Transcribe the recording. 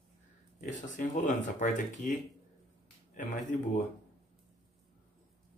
E é só se enrolando, essa parte aqui é mais de boa.